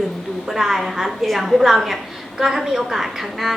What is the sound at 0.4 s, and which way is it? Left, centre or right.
A woman's voice, centre.